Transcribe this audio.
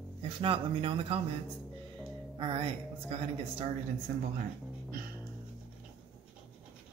If not, let me know in the comments. All right, let's go ahead and get started in Symbol Hunt.